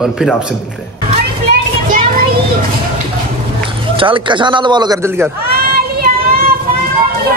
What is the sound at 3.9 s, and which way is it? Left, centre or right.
Speech, centre.